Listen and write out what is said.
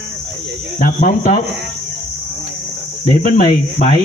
Đập bóng tốt. Điểm bánh mì 7.